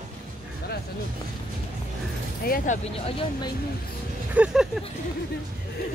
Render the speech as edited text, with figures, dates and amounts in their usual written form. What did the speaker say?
Tara, sa Nudes. Ayan, sabi niyo, ayan, may news.